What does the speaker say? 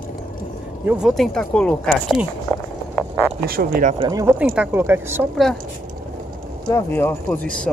Eu vou tentar colocar aqui. Deixa eu virar pra mim. Eu vou tentar colocar aqui só pra ver, ó, a posição.